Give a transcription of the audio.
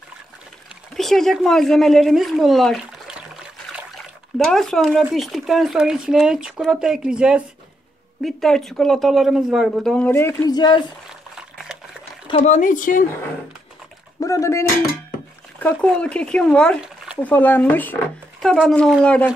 Pişecek malzemelerimiz bunlar. Daha sonra piştikten sonra içine çikolata ekleyeceğiz. Bitter çikolatalarımız var burada. Onları ekleyeceğiz. Tabanı için burada benim kakaolu kekim var. Ufalanmış. Tabanını onlardan.